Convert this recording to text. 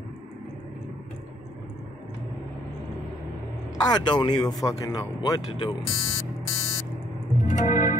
I don't even fucking know what to do.